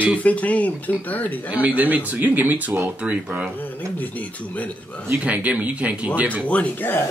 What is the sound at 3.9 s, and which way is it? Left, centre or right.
Speech, left.